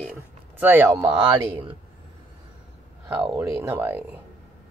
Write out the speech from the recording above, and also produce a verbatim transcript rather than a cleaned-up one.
即係由馬年、猴年同埋。